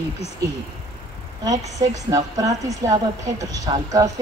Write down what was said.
Bis E. Rex 6 nach Bratislava Petržalka.